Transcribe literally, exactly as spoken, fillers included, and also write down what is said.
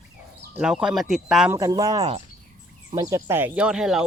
เราค่อยมาติดตามกันว่า มันจะแตกยอดให้เรา